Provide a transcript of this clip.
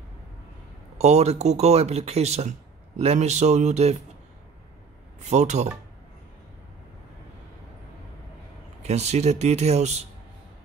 All the Google application. Let me show you the photo. Can see the details.